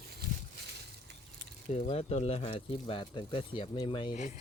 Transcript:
ซื้อมาต้นละ50 บาทตั้งแต่เสียบใหม่ๆเด้